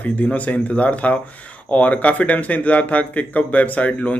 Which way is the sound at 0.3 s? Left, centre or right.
Left.